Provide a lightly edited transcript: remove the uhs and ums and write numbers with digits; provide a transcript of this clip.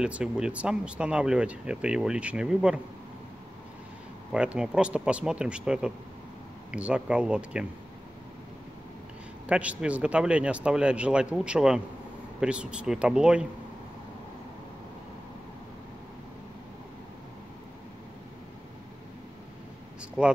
Их будет сам устанавливать, это его личный выбор. Поэтому просто посмотрим, что это за колодки. Качество изготовления оставляет желать лучшего. Присутствует облой. Склад.